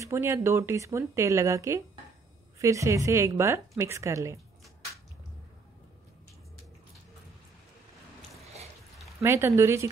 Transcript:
Spoon या 2 teaspoon तेल लगा के फिर से इसे एक बार मिक्स कर लें। मैं तंदूरी चिकन।